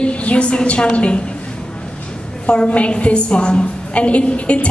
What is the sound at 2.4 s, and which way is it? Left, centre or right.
A woman's voice, left.